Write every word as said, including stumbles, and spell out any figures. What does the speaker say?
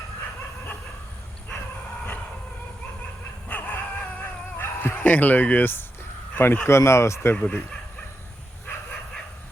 Hello guys, പണിക്ക് വന്ന അവസ്ഥ ഇപ്പത്.